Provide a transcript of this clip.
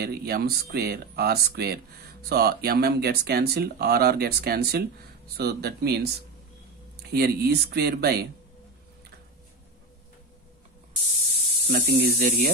M square R square. So MM gets cancelled, RR gets cancelled. So that means here E square by nothing is there here.